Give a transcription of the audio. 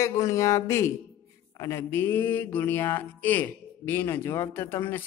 ગુણ્યા બી અને બી ગુણ્યા એ. બીનો જવાબ તો તમને.